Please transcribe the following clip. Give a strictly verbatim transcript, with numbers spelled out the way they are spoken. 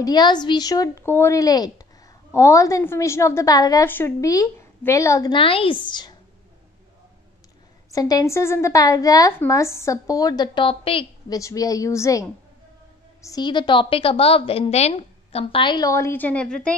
Ideas we should correlate. All the information of the paragraph should be well organized. Sentences in the paragraph must support the topic which we are using. See the topic above and then compile all each and everything.